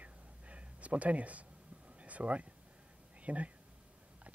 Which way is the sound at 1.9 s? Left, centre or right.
Right.